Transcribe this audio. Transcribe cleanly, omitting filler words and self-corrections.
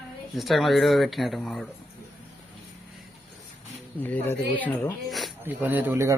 Instagram video పెట్టినట్టు మావాడు. వీళ్ళైతే కూర్చున్నారు. ఈ పని అయితే ఉల్లిగడ్డ.